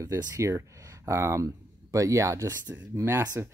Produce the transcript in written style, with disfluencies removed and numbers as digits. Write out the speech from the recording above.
This here. But yeah, just massive.